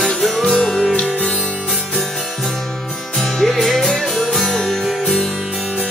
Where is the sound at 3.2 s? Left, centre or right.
Centre.